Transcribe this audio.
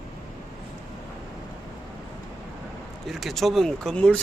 이렇게 좁은 건물.